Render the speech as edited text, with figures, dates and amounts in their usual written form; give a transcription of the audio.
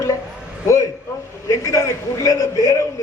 ಓಯ್, ಎಂಕದಾನೆ ಕುರ್ಲೆದ ಬೇರೆ ಉಂಡು.